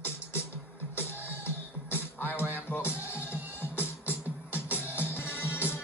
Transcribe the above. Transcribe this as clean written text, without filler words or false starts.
IOM book.